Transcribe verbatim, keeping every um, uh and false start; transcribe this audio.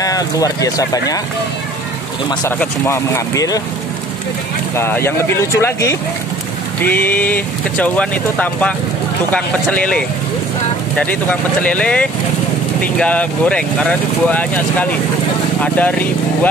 Luar biasa banyak. Ini masyarakat semua mengambil. Nah, yang lebih lucu lagi, di kejauhan itu tampak tukang pecel lele. Jadi tukang pecel lele tinggal goreng karena itu banyak sekali. Ada ribuan.